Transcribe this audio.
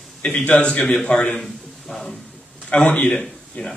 If he does give me a pardon, I won't eat it.